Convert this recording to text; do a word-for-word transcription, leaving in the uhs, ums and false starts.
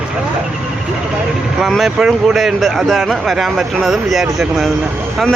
അപ്പം അമ്മ എപ്പോഴും കൂടെ ഉണ്ട്. അതാണ് വരാൻ പറ്റണതും വിചാരിച്ചേക്കണതിന്.